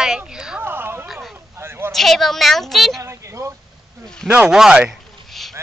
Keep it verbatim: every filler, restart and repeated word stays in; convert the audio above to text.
Table Mountain. No, why?